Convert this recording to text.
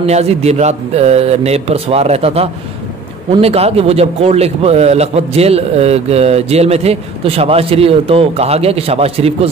नियाज़ी दिन रात नेब पर सवार रहता था। उन्होंने कहा कि वो जब कोट लखपत जेल में थे तो शहबाज शरीफ तो कहा गया कि शहबाज शरीफ को।